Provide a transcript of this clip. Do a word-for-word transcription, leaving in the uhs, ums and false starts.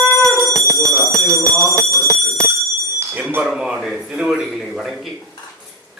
ஒவ்வொரு அசைவுகளாக கொடுத்து எம்பெருமானுடைய திருவடிகளை வணங்கி.